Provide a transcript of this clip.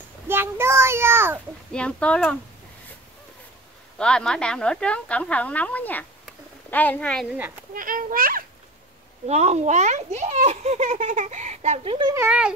Vàng tươi luôn. Vàng tươi luôn. Rồi mỗi bạn nửa trứng, cẩn thận nóng quá nha. Đây anh hai nữa nè. Ngon quá. Ngon quá. Yeah. Làm trứng thứ hai.